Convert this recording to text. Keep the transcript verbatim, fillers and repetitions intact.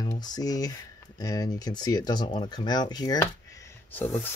And we'll see, and you can see it doesn't want to come out here. So it looks